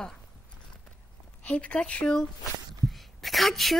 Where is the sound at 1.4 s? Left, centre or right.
Centre.